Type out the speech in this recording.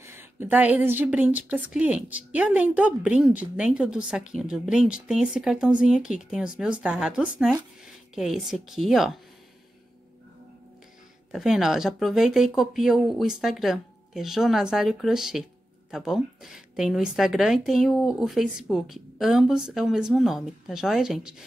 Dá eles de brinde para as clientes. E além do brinde, dentro do saquinho do brinde, tem esse cartãozinho aqui, que tem os meus dados, né? Que é esse aqui, ó. Tá vendo, ó? Já aproveita e copia o Instagram, que é Jonazário Crochê, tá bom? Tem no Instagram e tem o Facebook. Ambos é o mesmo nome, tá joia, gente?